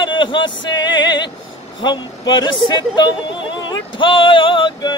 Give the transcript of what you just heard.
तरह से हम पर सितम उठाया।